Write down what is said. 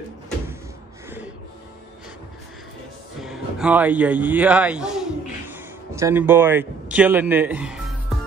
Ay, ay, ay. Johnny boy killing it.